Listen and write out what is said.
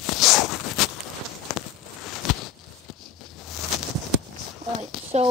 Alright, so.